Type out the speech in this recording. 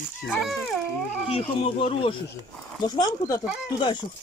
Тихо, мой хороший. Может, вам куда-то туда еще?